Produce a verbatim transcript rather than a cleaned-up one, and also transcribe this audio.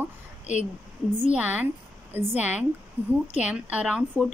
Xian Zhang, who came around forty.